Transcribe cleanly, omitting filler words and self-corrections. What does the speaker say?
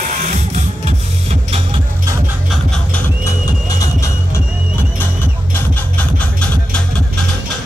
(no speech)